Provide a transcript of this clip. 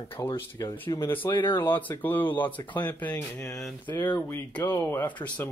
Colors together. A few minutes later, lots of glue, lots of clamping, and there we go. After some